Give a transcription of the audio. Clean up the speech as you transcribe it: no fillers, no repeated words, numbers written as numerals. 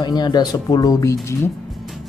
Ini ada 10 biji.